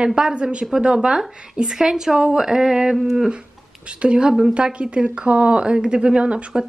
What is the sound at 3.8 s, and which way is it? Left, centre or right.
A woman's voice, right.